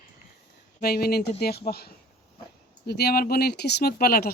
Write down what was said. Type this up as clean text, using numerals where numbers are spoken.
ভাই বইনাইন্তে দেখবা, যদি আমার বইনর কিসমত ভালা থাকে।